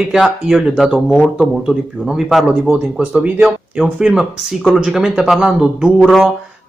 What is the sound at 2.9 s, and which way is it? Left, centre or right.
Speech, right.